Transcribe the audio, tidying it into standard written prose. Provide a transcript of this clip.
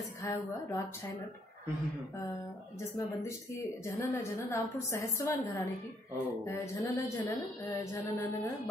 सिखाया हुआ राग छायनट, जिसमें बंदिश थी झनन झनन रामपुर सहस्रवान घराने की, झनन झनन झनन।